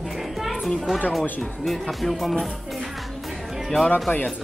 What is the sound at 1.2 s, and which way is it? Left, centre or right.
Speech, left.